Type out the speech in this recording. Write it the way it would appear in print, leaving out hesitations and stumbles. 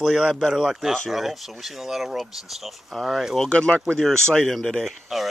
Hopefully you'll have better luck this year. I hope so. We've seen a lot of rubs and stuff. All right. Well, good luck with your sight in today. All right.